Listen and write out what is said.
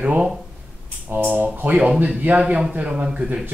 거의 없는 이야기 형태로만 그들.